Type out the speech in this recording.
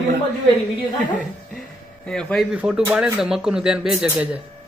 અહીંયા ફઈ બી ફોટો પાડે ને તો મક્કુનું ધ્યાન બે જગ્યાએ જાય.